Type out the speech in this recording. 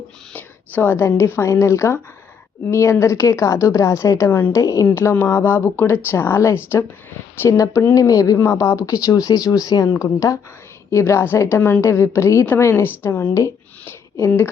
So అదండి ఫైనల్గా. మీ అందరికీ కాదు బ్రాస్ ఐటమ్ అంటే, ఇంట్లో మా బాబుకు కూడా చాలా ఇష్టం. చిన్నప్పటి నుండి మేబీ మా బాబుకి చూసి చూసి అనుకుంటా ఈ బ్రాస్ ఐటమ్ అంటే విపరీతమైన ఇష్టం అండి. ఎందుకు.